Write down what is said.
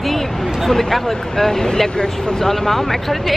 Die vond ik eigenlijk het lekkerst van ze allemaal. Maar ik ga dit nu